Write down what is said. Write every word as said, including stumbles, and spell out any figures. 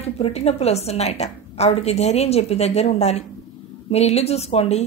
పురిటి నొప్పులు వస్తున్నాయట. ఆవిడికి ధైర్యం చెప్పి దగ్గర ఉండాలి. మీరు ఇల్లు చూసుకోండి.